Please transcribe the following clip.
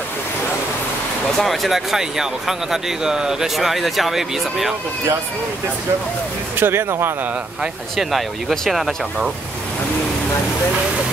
我正好进来看一下，我看看它这个跟匈牙利的价位比怎么样。这边的话呢，还很现代，有一个现代的小楼。